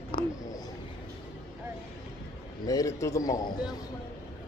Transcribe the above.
Made it through the mall.